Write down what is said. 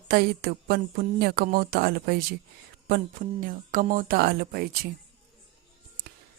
येतं, पण पुण्य कमवता आलं पाहिजे. पण पुण्य कमवता आलं पाहिजे.